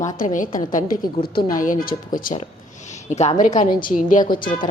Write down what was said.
మాత్రమే తన తండ్రికి గుర్తున్నాయి అని చెప్పుకొచ్చారు. ఇక అమెరికా నుంచి ఇండియాకు వచ్చిన